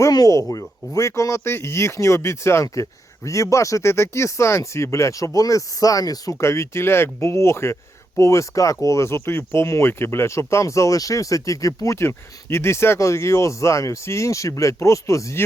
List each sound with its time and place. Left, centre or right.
0.1 s speech: left